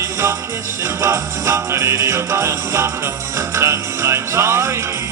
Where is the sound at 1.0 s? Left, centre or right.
Right.